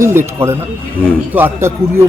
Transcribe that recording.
Late করে না, তো 8টা 20।